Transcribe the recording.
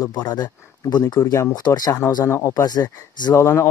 Boradi. Buni ko'rgan Muxtor Shahnozani opasi Zilolani.